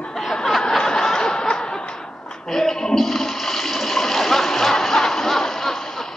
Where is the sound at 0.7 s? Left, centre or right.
Centre.